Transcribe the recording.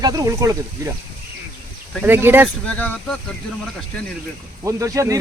ಬೇಕಾದ್ರೂ ಉಳ್ಕೊಳ್ಳೋದು ಇದು ಗಿಡ. ಅದೇ ಗಿಡ. ಎಷ್ಟು ಬೇಕಾಗುತ್ತೋ ಖರ್ಜೂರ ಮರಕ್ಕೆ ಅಷ್ಟೇ ನೀರು ಬೇಕು. ಒಂದು ವರ್ಷ ನೀರು.